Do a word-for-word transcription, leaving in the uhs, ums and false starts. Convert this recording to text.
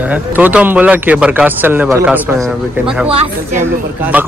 तो तो हम बोला कि बरकास चलने, बरकास में we can have.